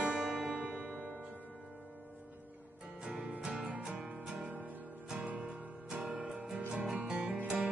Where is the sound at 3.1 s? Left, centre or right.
Right.